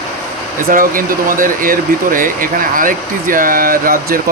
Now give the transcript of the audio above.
এছাড়াও কিন্তু তোমাদের এর ভিতরে এখানে আরেকটি রাজ্যের।